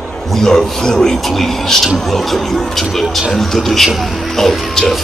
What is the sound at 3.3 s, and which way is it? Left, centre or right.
Speech, centre.